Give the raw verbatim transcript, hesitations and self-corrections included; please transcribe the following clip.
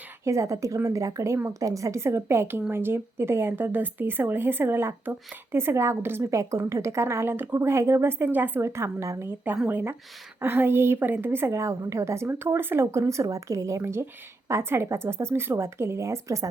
हे जातात तिकडं मंदिराकडे. मग त्यांच्यासाठी सगळं पॅकिंग म्हणजे तिथे गेल्यानंतर दस्ती सगळं हे सगळं लागतं, ते सगळं अगोदरच मी पॅक करून ठेवते, कारण आल्यानंतर खूप घाईगडबड असते आणि जास्त वेळ थांबणार नाही. त्यामुळे ना येईपर्यंत मी सगळं आवरून ठेवत असते. मग थोडंसं लवकर मी सुरुवात केलेली आहे, म्हणजे पाच साडेपाच वाजताच मी सुरुवात केलेली आहे आज प्रसाद.